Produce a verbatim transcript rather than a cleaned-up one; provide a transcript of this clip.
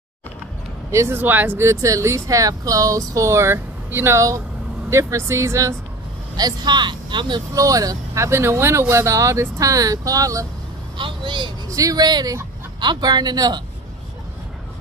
This is why it's good to at least have clothes for, you know, different seasons. It's hot. I'm in Florida. I've been in winter weather all this time. Carla, I'm ready. She ready. I'm burning up.